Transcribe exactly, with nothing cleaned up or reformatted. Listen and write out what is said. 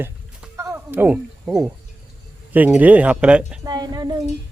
โอ้โอ้ เก่งดีครับก็ได้ ได้แนวหนึง.